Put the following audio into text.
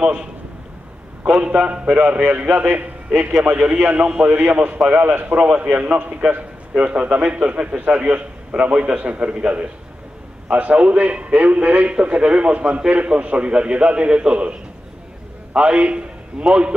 Conta, pero a realidade é que a maioría non poderíamos pagar as probas diagnósticas e os tratamentos necesarios para moitas enfermidades. A saúde é un dereito que debemos manter con solidariedade de todos. Hai moito.